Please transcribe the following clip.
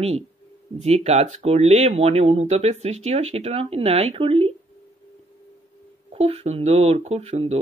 যে কাজ করলে মনে অনুতাপের সৃষ্টি হয় সেটা না হয় নাই করলি। খুব সুন্দর, খুব সুন্দর।